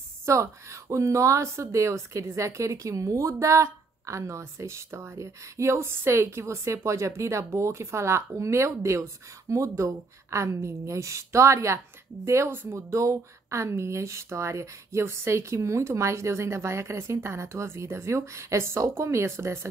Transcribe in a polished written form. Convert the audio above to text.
O nosso Deus, queridos, é aquele que muda a nossa história. E eu sei que você pode abrir a boca e falar: o meu Deus mudou a minha história. Deus mudou a minha história. E eu sei que muito mais Deus ainda vai acrescentar na tua vida, viu? É só o começo dessa